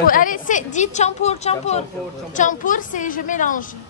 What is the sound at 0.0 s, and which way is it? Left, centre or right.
A woman's voice, left.